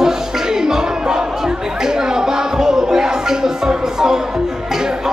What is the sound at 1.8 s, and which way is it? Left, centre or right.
Music, right.